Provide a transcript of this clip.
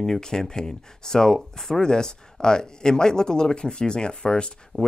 New campaign. So through this, it might look a little bit confusing at first.